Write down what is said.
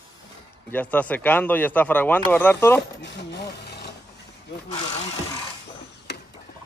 Ya está secando, ya está fraguando, ¿verdad, Arturo? Sí, señor. Yo soy de rancho.